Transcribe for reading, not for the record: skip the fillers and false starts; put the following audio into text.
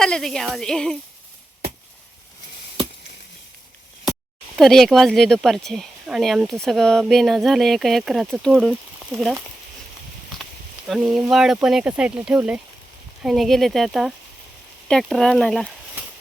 चालले ते की आवाज. तर 1 वाजले दुपारचे आणि आमचं सगळं बेणं झालं एका एकराचं तोडून इकडं आणि वाड पण एका साईडला ठेवलं आहे. आणि गेले ते आता ट्रॅक्टर आणायला.